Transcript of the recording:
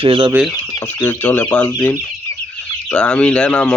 হয়ে যাবে, আজকে চলে 5 দিন। তো আমি লেনা।